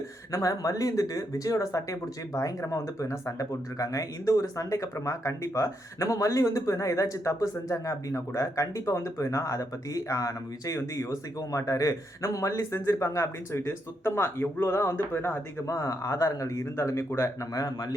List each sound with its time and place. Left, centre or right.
0.3 s speech: left
15.6 s speech: left
17.5 s a man's voice: left